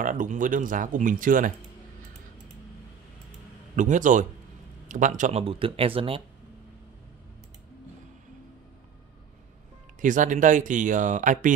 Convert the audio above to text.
Đã đúng với đơn giá của mình chưa này? Đúng hết rồi. Các bạn chọn vào biểu tượng Ethernet. Thì ra đến đây thì IP.